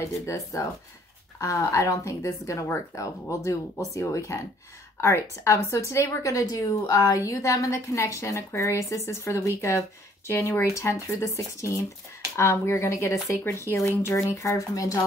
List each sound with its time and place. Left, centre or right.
0.0 s a woman's voice: left